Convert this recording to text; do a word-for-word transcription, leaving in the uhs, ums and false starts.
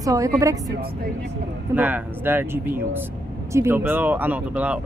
Co, jako Brexit? Nebo Ne, zde G B News. To G B News. Bylo, ano, to byla.